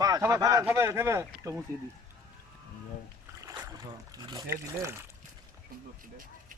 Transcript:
খাবে খাবে খাবে খাবে। মুছিয়ে দিই। দিলে। সুন্দর করে।